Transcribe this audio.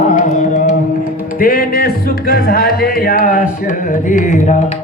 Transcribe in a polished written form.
तेने सुख झाले या शरीरा.